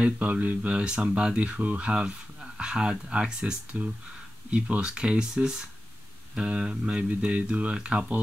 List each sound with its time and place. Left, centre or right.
0.0 s speech: right; by 3.9 s centre
4.5 s speech: right